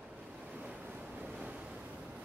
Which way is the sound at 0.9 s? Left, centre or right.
Right.